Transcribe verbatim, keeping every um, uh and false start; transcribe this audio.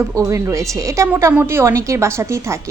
Oven রয়েছে। এটা মোটামুটি অনেকের বাসাতেই থাকে।